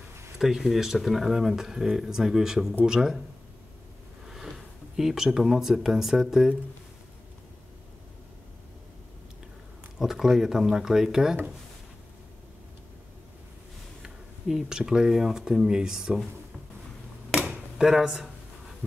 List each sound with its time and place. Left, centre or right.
0.4 s speech: centre
4.3 s speech: centre
9.9 s speech: centre
14.0 s a sound: centre
14.8 s speech: centre
17.6 s speech: centre